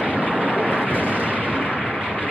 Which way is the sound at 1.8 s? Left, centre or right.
Centre.